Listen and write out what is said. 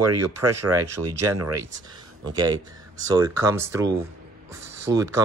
Where your pressure actually generates, okay? So it comes through, fluid comes.